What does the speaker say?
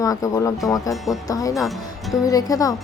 মাকে বললাম তোমাকে আর করতে হয় না, তুমি রেখে দাও।